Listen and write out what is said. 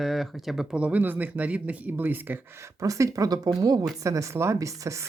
Хоча б половину з них на рідних і близьких. Просить про допомогу — це не слабість, це